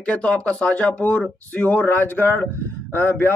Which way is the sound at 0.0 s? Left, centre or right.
Centre.